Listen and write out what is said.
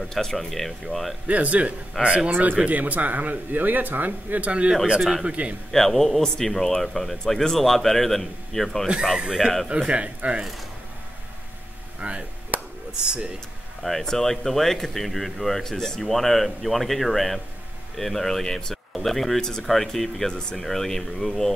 Test run game if you want. Yeah, let's do it. Let's do one really quick game. What time? Yeah, we got time. We got time to do it. Let's do a quick game. Yeah, we'll steamroll our opponents. Like, this is a lot better than your opponents probably have. Okay. All right. All right. Let's see. All right. So like the way C'Thun Druid works is you wanna get your ramp in the early game. So Living Roots is a card to keep because it's an early game removal.